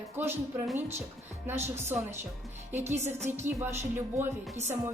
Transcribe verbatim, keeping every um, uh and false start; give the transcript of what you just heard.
Кожен промінчик наших сонечок, які завдяки вашій любові і самовідданості.